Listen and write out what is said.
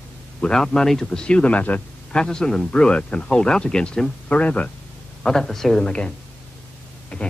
Without money to pursue the matter, Patterson and Brewer can hold out against him forever. I'd have to sue them again. Again.